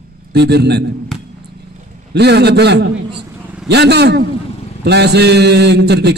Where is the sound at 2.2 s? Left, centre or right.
Right.